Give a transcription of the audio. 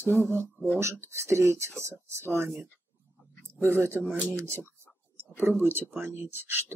Снова может встретиться с вами. Вы в этом моменте попробуйте понять, что